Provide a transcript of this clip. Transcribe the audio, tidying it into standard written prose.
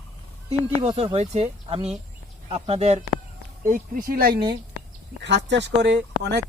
3টি বছর হয়েছে আমি আপনাদের এই কৃষি লাইনে ঘাস চাষ করে অনেক।